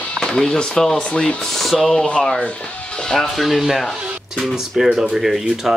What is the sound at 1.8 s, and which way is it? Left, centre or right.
Speech, centre.